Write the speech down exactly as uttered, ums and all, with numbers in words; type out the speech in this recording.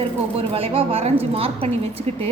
இருக்க ஒவ்வொரு வளைவாக வரைஞ்சி மார்க் பண்ணி வச்சுக்கிட்டு.